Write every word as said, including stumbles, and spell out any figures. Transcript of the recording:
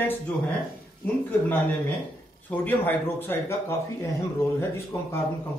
जो हैं उनके बनाने में सोडियम हाइड्रोक्साइड का काफी अहम रोल है, जिसको हम कार्बन।